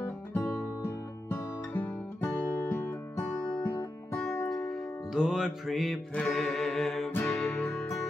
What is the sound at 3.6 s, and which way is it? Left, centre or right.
Music, left.